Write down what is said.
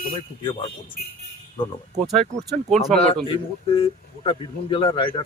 খুঁটিয়ে বার করছি। ধন্যবাদ। কোথায় করছেন, কোন সংগঠন আমরা এই থেকে? মুহূর্তে গোটা বীরভূম জেলার রাইডার।